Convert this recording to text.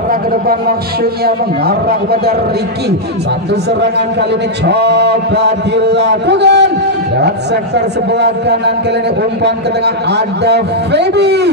Ke depan maksudnya mengarah kepada Ricky. Satu serangan kali ini coba dilakukan lewat sektor sebelah kanan. Kali ini umpan ke tengah ada Feby.